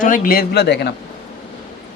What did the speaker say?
স্টোনের গ্লেজগুলো দেখেন আপনি।